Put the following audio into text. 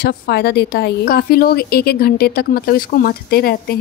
अच्छा फ़ायदा देता है ये। काफ़ी लोग एक एक घंटे तक मतलब इसको मथते रहते हैं।